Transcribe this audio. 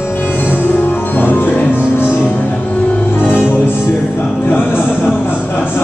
Come on, lift your hands and receive right now. Holy Spirit, come, come, come, come, come, come,